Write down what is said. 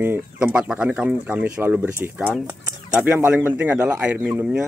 Tempat pakannya kami selalu bersihkan. Tapi yang paling penting adalah air minumnya.